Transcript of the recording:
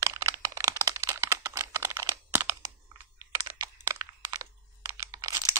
(no speech)